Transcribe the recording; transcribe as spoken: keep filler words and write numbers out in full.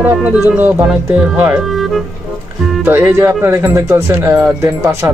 আপনাদের জন্য বানাইতে হয়। তো এই যে আপনারা এখানে দেখতে পাচ্ছেন দেনপাসার।